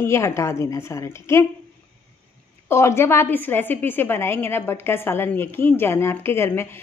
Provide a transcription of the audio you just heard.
ये हटा देना सारा, ठीक है। और जब आप इस रेसिपी से बनाएंगे ना बट का सालन, यकीन जाने आपके घर में।